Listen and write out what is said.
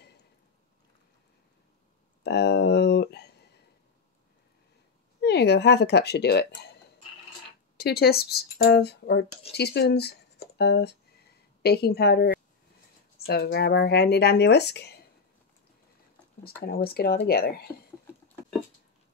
About, there you go, half a cup should do it. 2 teaspoons of baking powder. So grab our handy dandy whisk. Just kind of whisk it all together.